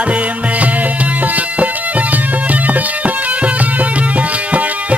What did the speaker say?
में।